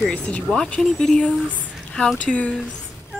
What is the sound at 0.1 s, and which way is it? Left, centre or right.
Speech, centre.